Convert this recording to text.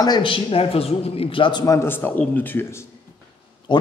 Aller Entschiedenheit versuchen, ihm klarzumachen, dass da oben eine Tür ist.